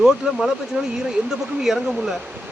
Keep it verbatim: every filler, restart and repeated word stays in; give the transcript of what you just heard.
ரோட்டில் மழை பெஞ்சனாலும் ஈரம், எந்த பக்கமும் இறங்க முடியல.